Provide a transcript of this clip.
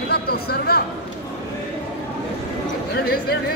It up though, set it up. There it is, there it is.